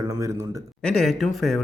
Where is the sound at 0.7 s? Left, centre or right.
Centre.